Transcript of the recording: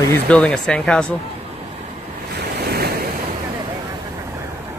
He's building a sandcastle.